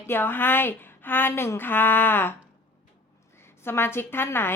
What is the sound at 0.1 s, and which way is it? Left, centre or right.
Speech, left.